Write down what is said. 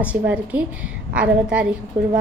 వారికి 6వ తారీఖు.